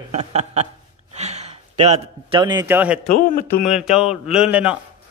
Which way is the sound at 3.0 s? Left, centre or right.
Left.